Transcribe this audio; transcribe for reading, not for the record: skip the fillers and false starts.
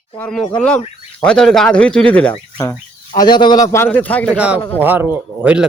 কর্ম করলাম, হয়তো গা ধুয়ে তুলে দিলাম। হ্যাঁ। আজ এত বেলা পানিতে থাকলে পোহার হইলে।